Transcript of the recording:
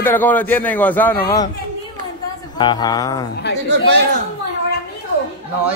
Pero cómo lo tienen gozado nomás. Ajá. Es un mejor amigo. No,